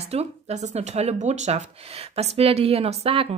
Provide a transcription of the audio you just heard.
Du, das ist eine tolle Botschaft. Was will er dir hier noch sagen?